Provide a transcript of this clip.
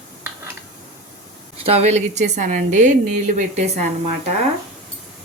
Stove వెలిగించేసానండి, నీళ్లు పెట్టేసాను అనమాట.